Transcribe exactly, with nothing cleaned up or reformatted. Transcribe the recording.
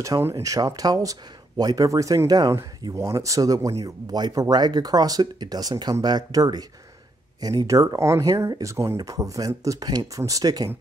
Acetone and shop towels, wipe everything down. You want it so that when you wipe a rag across it, it doesn't come back dirty. Any dirt on here is going to prevent the paint from sticking.